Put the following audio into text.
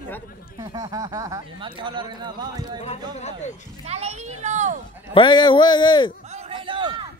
Juegue, juegue.